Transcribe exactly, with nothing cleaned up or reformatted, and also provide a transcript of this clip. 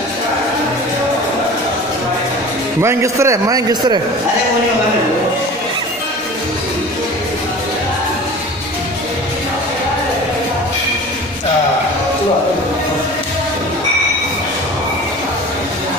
मैं किस तरह मैं किस तरह? अरे वो नहीं होगा मेरे को।